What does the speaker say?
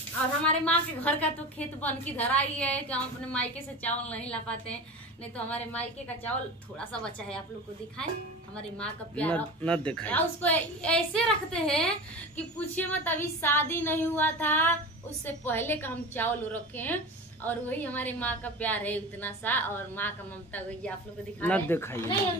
और हमारे माँ के घर का तो खेत बन की धरा ही है कि हम अपने मायके से चावल नहीं ला पाते हैं, नहीं तो हमारे मायके का चावल थोड़ा सा बचा है, आप लोग को दिखाएं हमारी माँ का प्यार। न दिखाई। उसको ऐसे रखते हैं कि पूछिए मत, अभी शादी नहीं हुआ था उससे पहले का हम चावल रखे हैं और वही हमारे माँ का प्यार है उतना सा, और माँ का ममता वही आप लोग को दिखा न दिखाइए। नहीं।